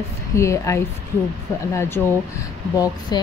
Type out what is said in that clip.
ये ice cube वाला जो बॉक्स है।